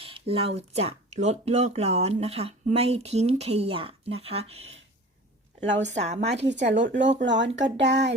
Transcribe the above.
เราจะลดโลกร้อนนะคะ ไม่ทิ้งขยะนะคะ เราสามารถที่จะลดโลกร้อนก็ได้